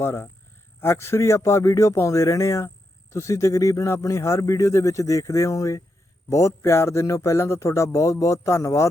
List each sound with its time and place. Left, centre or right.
0.0 s speech: left